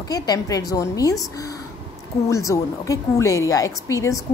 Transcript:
Okay, temperate zone means cool zone. Okay, cool area, experience.